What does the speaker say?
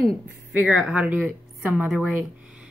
Figure out how to do it some other way.